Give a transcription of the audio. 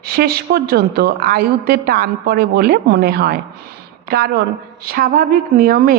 শেষ পর্যন্ত আয়ুতে টান পড়ে বলে মনে হয়। কারণ স্বাভাবিক নিয়মে।